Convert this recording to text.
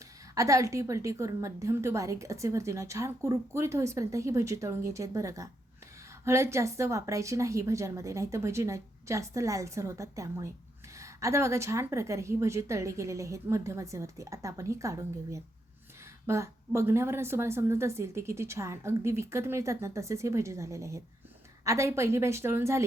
आता अलटी पलटी करून मध्यम ते बारीक आचेवरती ना छान कुरकुरीत होईपर्यंत ही भजी तळून घ्यायची आहेत बरं का. हळद जास्त वापरायची नाही भज्यांमध्ये, नाही तर भजी ना जास्त लालसर होतात त्यामुळे. आता बघा छान प्रकारे ही भजी तळली गेलेली आहेत मध्यम आचेवरती. आता आपण ही काढून घेऊयात. बघा, बघण्यावरच तुम्हाला समजत असेल ते किती छान अगदी विकत मिळतात ना तसेच हे भजी झालेले आहेत. आता ही पहिली बॅच तळून झाली.